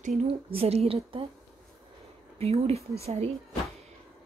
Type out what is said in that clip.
ಝರಿ ಇರುತ್ತೆ. ಬ್ಯೂಟಿಫುಲ್ ಸ್ಯಾರಿ.